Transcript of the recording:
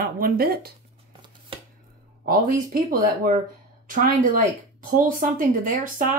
Not one bit. All these people that were trying to like pull something to their side.